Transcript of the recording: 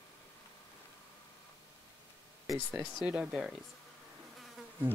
They're pseudoberries.